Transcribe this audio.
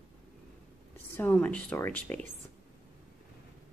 So much storage space.